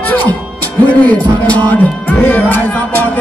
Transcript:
We do it for the Lord. We rise above.